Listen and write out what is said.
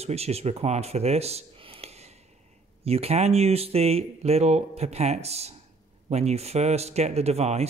Which is required for this. You can use the little pipettes when you first get the device.